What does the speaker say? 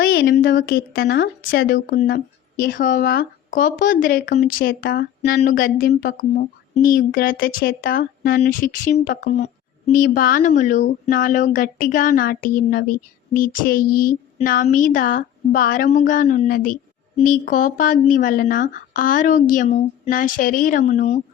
8వ కీర్తన చదువుకుందాం. యెహోవా, కోపోద్రేకము చేత నన్ను గద్దింపకుము, నీ ఉగ్రత చేత నన్ను శిక్షింపకుము. నీ బాణములు నాలో గట్టిగా నాటియున్నవి, నీ చెయ్యి నా మీద భారముగానున్నది. నీ కోపాగ్ని వలన ఆరోగ్యము నా శరీరమును.